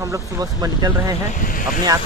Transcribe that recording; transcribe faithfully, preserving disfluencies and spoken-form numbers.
हम लोग सुबह सुबह निकल रहे हैं अपने।